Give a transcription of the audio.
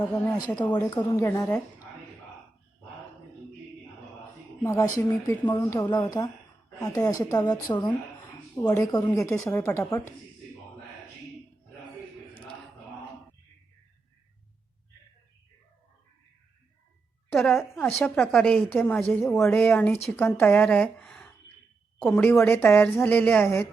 बघा, मी असे तर वडे करून घेणार आहे. मगाशी मी पीठ मळून ठेवला होता, आता असे तव्यात सोडून वडे करून घेते सगळे पटापट. तर अशा प्रकारे इथे माझे वडे आणि चिकन तयार आहे. कोंबडी वडे तयार झालेले आहेत.